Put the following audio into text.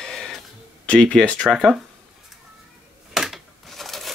GPS tracker.